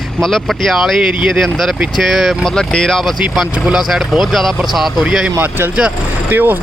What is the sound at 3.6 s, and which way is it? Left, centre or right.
Speech, centre.